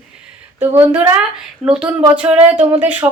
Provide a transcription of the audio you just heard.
তো বন্ধুরা, নতুন বছরে তোমাদের।